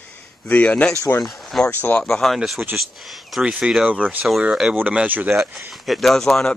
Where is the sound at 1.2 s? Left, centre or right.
Centre.